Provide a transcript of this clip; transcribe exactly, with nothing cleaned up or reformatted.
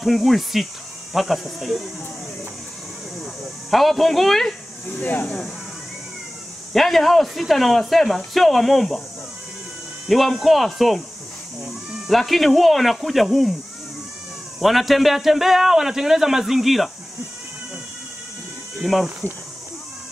Hawapungui sita mpaka sasa hivi, hawapungui. Yaani hao sita na wasema sio wa Momba, ni wa mkoa wa Songwe, lakini huwa wanakuja humu, wanatembea tembea, wanatengeneza mazingira. Ni marufuku.